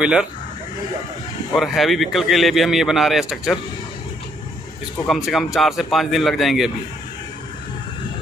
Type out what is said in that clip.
Wheeler और heavy vehicle के लिए भी हम ये बना रहे हैं स्ट्रक्चर। इसको कम से कम 4 से 5 दिन लग जाएंगे अभी।